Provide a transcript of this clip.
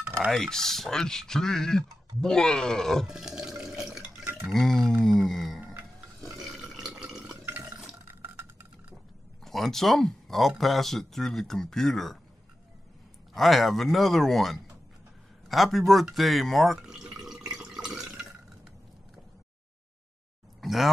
Ice. Iced tea? Blah. Mmm. Want some? I'll pass it through the computer. I have another one. Happy birthday, Mark. Now.